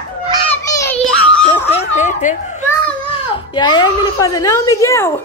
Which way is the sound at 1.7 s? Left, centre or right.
Left.